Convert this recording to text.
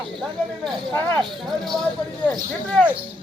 தங்கமின்மை. நடுவாய்ப்படியிலே. நின்று.